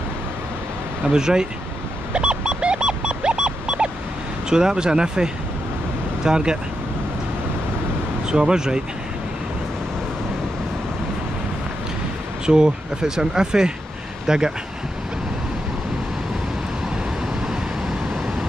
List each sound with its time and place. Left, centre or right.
1.0 s speech: centre
2.1 s a sound: right
4.5 s speech: centre
8.3 s speech: centre
12.4 s speech: centre